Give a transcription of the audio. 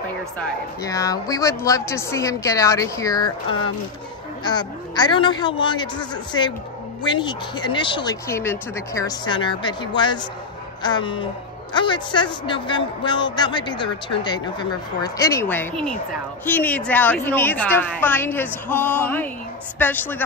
By your side. Yeah, we would love to see him get out of here. I don't know how long, it doesn't say when he initially came into the care center, but he was, oh, it says November, well, that might be the return date, November 4th. Anyway. He needs out. He needs out. He needs to find his home, especially the